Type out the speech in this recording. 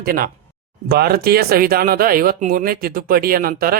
ದಿನ. ಭಾರತೀಯ ಸಂವಿಧಾನದ 53ನೇ ತಿದ್ದುಪಡಿಯ ನಂತರ.